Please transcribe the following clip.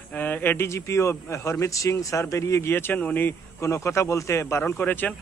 এডিজিপিও Harmit Singh sir বেরিয়ে গিয়েছেন, উনি কোনো কথা বলতে বারণ করেছেন।